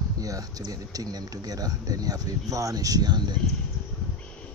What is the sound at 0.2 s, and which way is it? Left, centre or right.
Speech, right.